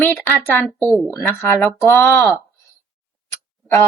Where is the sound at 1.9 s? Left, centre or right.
Left.